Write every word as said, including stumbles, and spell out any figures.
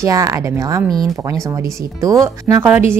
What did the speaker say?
Ada melamin, pokoknya semua di situ. Nah, kalau di